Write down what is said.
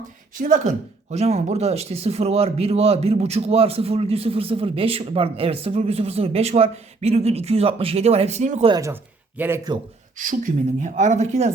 Şimdi bakın hocam ama burada işte 0 var, 1 var, 1,5 var, 0,005 pardon, evet 0,005 var, 1,267 var. Hepsini mi koyacağız? Gerek yok. Şu kümenin aradakiler.